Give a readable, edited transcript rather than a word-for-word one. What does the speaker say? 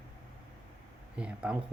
เนี่ยปั๊ม